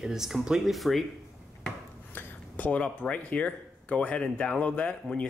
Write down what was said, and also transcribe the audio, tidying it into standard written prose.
It is completely free. Pull it up right here. Go ahead and download that. When you